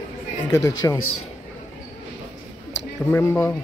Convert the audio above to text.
You get a chance. Remember,